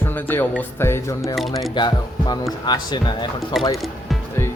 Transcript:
যে অবস্থা, এই জন্য অনেক মানুষ আসে না। এখন সবাই এই।